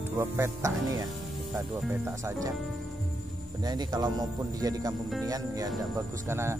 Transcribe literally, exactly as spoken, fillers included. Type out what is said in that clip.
Dua petak ini ya, kita dua petak saja. Sebenarnya ini kalau maupun dijadikan pembenihan ya tidak bagus karena.